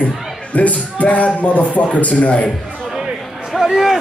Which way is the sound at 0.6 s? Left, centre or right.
Left.